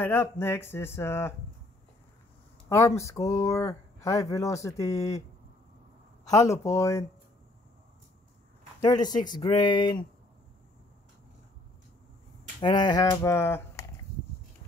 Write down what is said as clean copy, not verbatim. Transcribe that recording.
Right, up next is Armscor High Velocity Hollow Point 36 grain, and I have a